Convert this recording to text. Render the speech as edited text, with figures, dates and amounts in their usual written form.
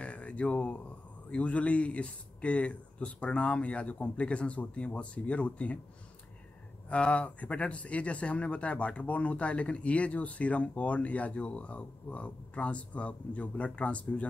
जो यूजुअली इसके दुष्परिणाम या जो कॉम्प्लिकेशंस होती हैं बहुत सीवियर होती हैं। हेपेटाइटिस ए जैसे हमने बताया वाटर बॉर्न होता है, लेकिन ये जो सीरम बॉर्न या जो ब्लड ट्रांसफ्यूजन।